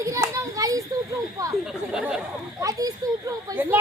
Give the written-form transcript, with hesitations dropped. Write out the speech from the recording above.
என்ன?